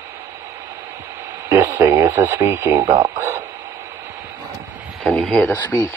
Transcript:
This thing is a speaking box. Can you hear the speaking?